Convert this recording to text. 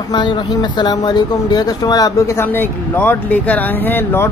अस्सलाम वालेकुम dear customer, आप लोग के सामने एक लॉट लेकर आए हैं। लॉट।